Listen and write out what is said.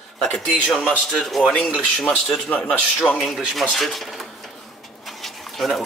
Like a Dijon mustard or an English mustard, nice strong English mustard. And that will